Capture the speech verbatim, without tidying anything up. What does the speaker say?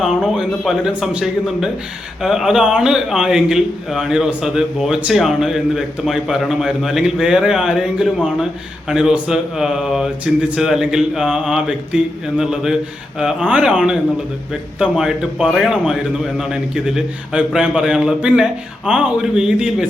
ആണോ എന്ന് പലരും സംശയിക്കുന്നുണ്ട്. ആ, അതാണ് ആ എങ്കിൽ ഹണി റോസ് അത് ബോച്ചെയാണ് എന്ന് വ്യക്തമായി പറയണമായിരുന്നു. അല്ലെങ്കിൽ വേറെ ആരെങ്കിലുമാണ് ഹണി റോസ് ആ, ചിന്തിച്ചത്, അല്ലെങ്കിൽ ആ, ആ വ്യക്തി എന്നുള്ളത് ആ, ആരാണ് എന്നുള്ളത് വ്യക്തമായിട്ട് പറയണമായിരുന്നു എന്നാണ് എനിക്കിതിൽ അഭിപ്രായം പറയാനുള്ളത്. പിന്നെ ആ ഒരു വേദിയിൽ വെച്ച്.